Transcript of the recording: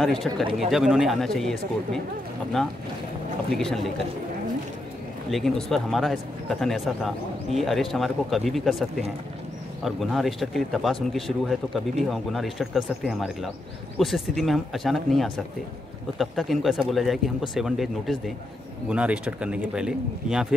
Registered करेंगे जब इन्होंने आना चाहिए इस कोर्ट में अपना एप्लीकेशन लेकर। लेकिन उस पर हमारा कथन ऐसा था कि ये अरेस्ट हमारे को कभी भी कर सकते हैं और गुनाह रजिस्टर्ड के लिए तपास उनकी शुरू है तो कभी भी हम गुनाह रजिस्टर्ड कर सकते हैं हमारे खिलाफ। उस स्थिति में हम अचानक नहीं आ सकते, तो तब तक इनको ऐसा बोला जाए कि हमको 7 डेज नोटिस दें गुनाह रजिस्टर्ड करने के पहले, या फिर।